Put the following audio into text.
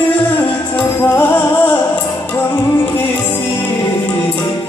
चुका हम किसी।